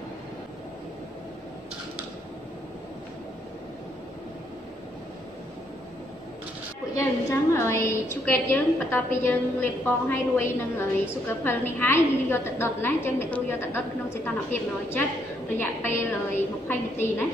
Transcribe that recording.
ពួកយើងអញ្ចឹងហើយឈូកេតយើងបន្ទាប់ពីយើងលាបពណ៌ហើយរួយនឹង Sugar Pearl នេះហើយយើងយកទៅដុតណា។អញ្ចឹងអ្នកគ្រូយកទៅដុតក្នុងសីតុណ្ហភាព170រយៈពេល20នាទីណា។